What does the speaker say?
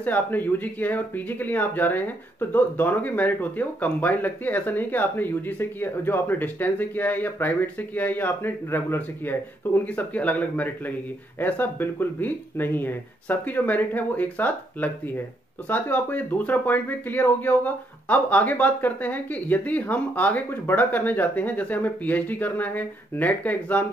से आपने यूजी किया है और पीजी के लिए आप जा रहे हैं तो दोनों की मेरिट होती है वो कंबाइन लगती है। ऐसा नहीं कि आपने यूजी से किया, जो आपने डिस्टेंस से किया है या प्राइवेट से किया है या आपने रेगुलर से किया है तो उनकी सबकी अलग अलग मेरिट लगेगी, ऐसा बिल्कुल भी नहीं है। सबकी जो मेरिट है वो एक साथ लगती है। तो साथियों आपको ये दूसरा पॉइंट भी क्लियर हो गया होगा। अब आगे बात करते हैं कि यदि हम आगे कुछ बड़ा करने जाते हैं, जैसे हमें पीएचडी करना है, नेट का एग्जाम।